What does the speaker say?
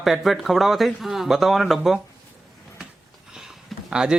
પેટ પેટ ખવડાવવાથી? બતાવો ને ડબ્બો. આજે.